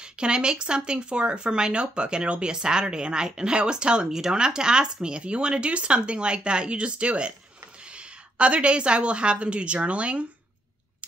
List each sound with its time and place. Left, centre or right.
0.0 s a woman's voice: right